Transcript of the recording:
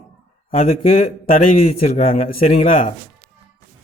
அதுக்கு தடை விதிச்சிருக்காங்க. சரிங்களா?